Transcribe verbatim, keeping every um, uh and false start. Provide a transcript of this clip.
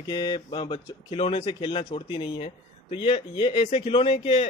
के बच्चों खिलौने से खेलना छोड़ती नहीं है। तो ये ये ऐसे खिलौने के।